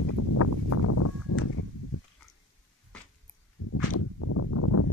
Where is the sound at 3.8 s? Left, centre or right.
Left.